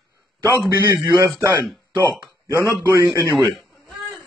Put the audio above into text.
Talk, believe you have time. Talk. You're not going anywhere.